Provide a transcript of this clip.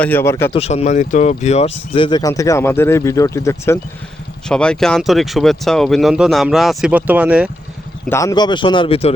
আবরকাতু। সম্মানিত ভিউয়ার্স, যে যেখান থেকে আমাদের এই ভিডিওটি দেখছেন সবাইকে আন্তরিক শুভেচ্ছা অভিনন্দন। আমরা আছি বর্তমানে ধান গবেষণার ভিতরে।